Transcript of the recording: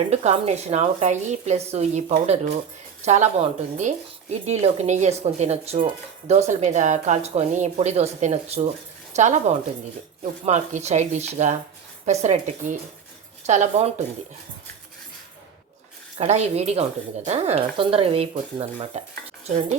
రెండు కాంబినేషన్ ఆవకాయ ప్లస్ ఈ పౌడరు చాలా బాగుంటుంది. ఇడ్లీలోకి నెయ్యి వేసుకొని తినొచ్చు, దోశల మీద కాల్చుకొని పొడి దోశ తినొచ్చు, చాలా బాగుంటుంది ఇది. ఉప్మాకి సైడ్ డిష్గా, పెసరట్టుకి చాలా బాగుంటుంది. కడాయి వేడిగా ఉంటుంది కదా, తొందరగా వేగిపోతుంది అనమాట. చూడండి.